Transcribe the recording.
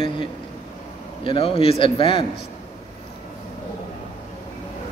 You know, he is advanced.